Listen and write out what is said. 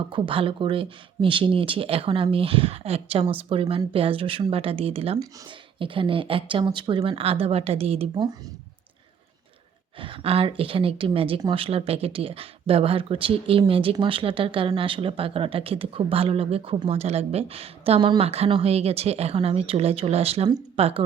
খুব ভালো করে মিশিয়ে নিয়েছি। এখন আমি 1 চামচ পরিমাণ পেঁয়াজ রসুন বাটা দিয়ে দিলাম। এখানে 1 চামচ পরিমাণ আদা বাটা দিয়ে দিব। আর এখানে একটি ম্যাজিক মশলার প্যাকেট ব্যবহার করছি। এই ম্যাজিক মশলাটার কারণে আসলে পাকোড়াটা খেতে খুব ভালো লাগবে, খুব মজা লাগবে। তো আমার মাখানো হয়ে গেছে। এখন আমি চুলায় চলে আসলাম।